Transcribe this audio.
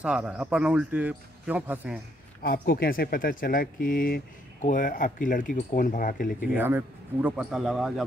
आ रहा है, अपन उल्टे क्यों फंसे हैं। आपको कैसे पता चला कि आपकी लड़की को कौन भगा के लेके गया? हमें पूरा पता लगा जब।